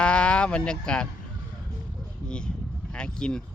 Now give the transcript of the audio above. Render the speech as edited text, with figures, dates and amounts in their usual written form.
บรรยากาศ นี่หากิน